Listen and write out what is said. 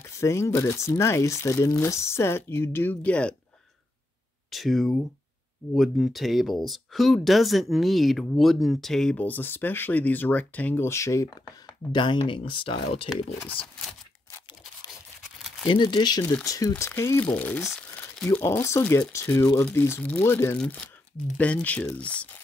Thing, but it's nice that in this set you do get two wooden tables. Who doesn't need wooden tables, especially these rectangle shaped dining style tables? In addition to two tables, you also get two of these wooden benches.